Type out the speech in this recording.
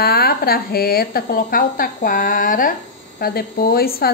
Para reta, colocar o taquara, para depois fazer.